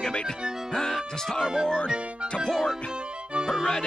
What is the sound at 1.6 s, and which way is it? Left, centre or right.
Speech, left.